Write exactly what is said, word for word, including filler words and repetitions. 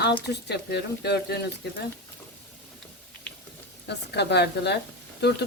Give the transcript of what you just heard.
Alt üst yapıyorum. Gördüğünüz gibi. Nasıl kabardılar. Durduk.